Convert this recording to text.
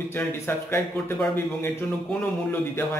চ্যানেলটি সাবস্ক্রাইব করতে পারবে এবং এর জন্য কোনো মূল্য দিতে হয়।